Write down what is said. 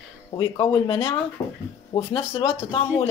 وبيقوي المناعة، وفي نفس الوقت طعمه.